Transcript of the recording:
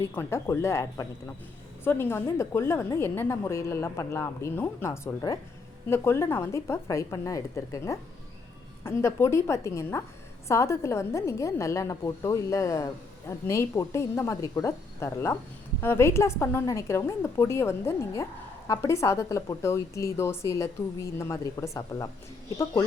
ஃப்ரீக்வெண்ட்டாக கொள்ளை ஆட் பண்ணிக்கணும். ஸோ நீங்கள் வந்து இந்த கொள்ளை வந்து என்னென்ன முறையிலெல்லாம் பண்ணலாம் அப்படின்னும் நான் சொல்கிறேன். இந்த கொள்ளை நான் வந்து இப்போ ஃப்ரை பண்ண எடுத்திருக்கேங்க. இந்த பொடி பார்த்திங்கன்னா சாதத்தில் வந்து நீங்கள் நல்லெண்ணெய் போட்டோ இல்லை நெய் போட்டு இந்த மாதிரி கூட தரலாம். வெயிட் லாஸ் பண்ணணும்னு நினைக்கிறவங்க இந்த பொடியை வந்து நீங்கள் அப்படி சாதத்தில் போட்டோ இட்லி தோசையில் தூவி இந்த மாதிரி கூட சாப்பிட்லாம். இப்போ கொள்ளு.